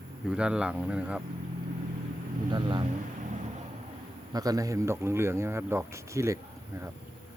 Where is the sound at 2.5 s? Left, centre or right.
Right.